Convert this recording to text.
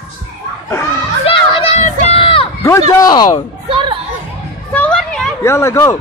Good job. صورني. يلا جو.